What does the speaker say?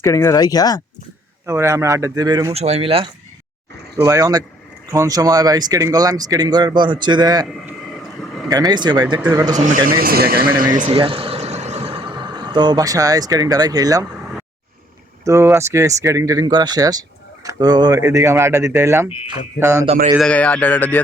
স্কেটিংটা রাইখা তারপরে আমরা আড্ডা দিয়ে বেরোবো সবাই মিলা। তো ভাই অনেকক্ষণ সময় ভাই স্কেটিং করলাম। স্কেটিং করার পর হচ্ছে যে ঘামে গেছি ভাই, দেখতে পারতেছেন ঘামে গেছি, ঘামে টেমে গেছি। তো বাসায় স্কেটিংটা রাখে এলাম। তো আজকে স্কেটিং টেটিং করা শেষ। তো এদিকে আমরা আড্ডা দিতে এলাম। সাধারণত আমরা এই জায়গায় আড্ডা টাড্ডা দিয়ে।